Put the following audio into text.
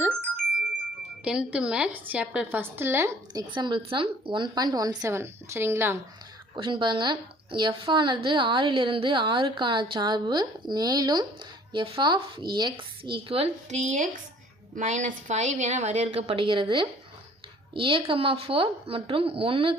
10th maths chapter ஃபஸ்ட்டில் example sum 1.17, சரிங்களா? Question பாருங்கள். எஃப் ஆனது ஆறிலிருந்து ஆறுக்கான சார்பு. மேலும் f of x equal 3x minus 5 என வரையறுக்கப்படுகிறது. ஏ கமா 4 மற்றும் ஒன்று.